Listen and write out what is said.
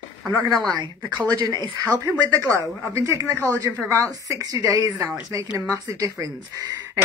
I'm not going to lie, the collagen is helping with the glow. I've been taking the collagen for about 60 days now. It's making a massive difference.